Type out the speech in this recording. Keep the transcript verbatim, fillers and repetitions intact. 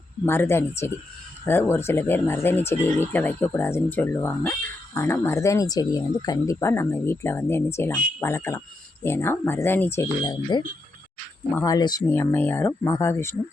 மருதாணி செடி. அதாவது ஒரு சில பேர் மருதாணி செடியை வீட்டில் வைக்கக்கூடாதுன்னு சொல்லுவாங்க. ஆனால் மருதாணி செடியை வந்து கண்டிப்பாக நம்ம வீட்டில் வந்து என்ன செய்யலாம், வளர்க்கலாம். ஏன்னா மருதாணி செடியில் வந்து மகாலட்சுமி அம்மையாரும் மகாவிஷ்ணு.